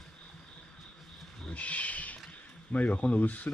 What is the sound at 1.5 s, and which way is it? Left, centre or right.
Speech, left.